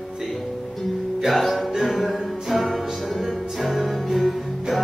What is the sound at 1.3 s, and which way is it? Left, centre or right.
Music, centre.